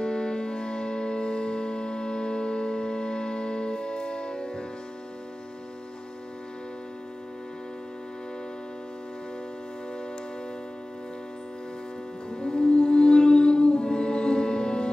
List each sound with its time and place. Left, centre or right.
0.0 s music: left
12.3 s music: left